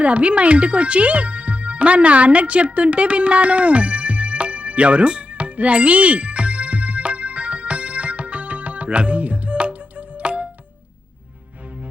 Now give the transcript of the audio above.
రవి మా ఇంటికి వచ్చి మా నాన్నకు చెప్తుంటే విన్నాను. ఎవరు? రవి. రవి.